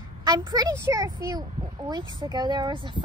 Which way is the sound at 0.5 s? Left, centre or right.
Centre.